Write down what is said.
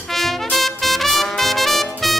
(no speech)